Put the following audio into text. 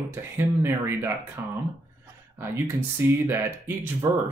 To hymnary.com, you can see that each verse